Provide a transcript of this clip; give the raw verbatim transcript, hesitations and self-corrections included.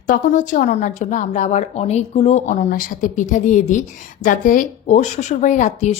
তখন হচ্ছে অনন্যার জন্য আমরা আবার অনেকগুলো অনন্যার সাথে পিঠা দিয়ে দিই, যাতে ওর শ্বশুরবাড়ির আত্মীয়।